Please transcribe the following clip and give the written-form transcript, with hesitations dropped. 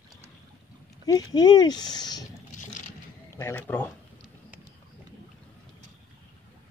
Hihis. Lele bro.